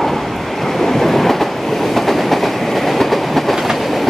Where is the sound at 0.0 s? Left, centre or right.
Centre.